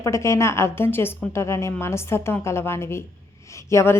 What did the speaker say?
ఎప్పటికైనా అర్థం చేసుకుంటారనే మనస్తత్వం కలవానివి. ఎవరి